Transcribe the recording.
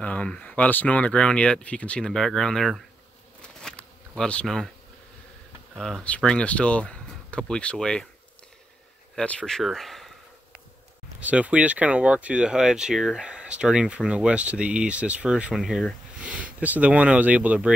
A lot of snow on the ground yet, if you can see in the background there. A lot of snow. Spring is still a couple weeks away, that's for sure. So if we just kind of walk through the hives here, starting from the west to the east, this first one here, this is the one I was able to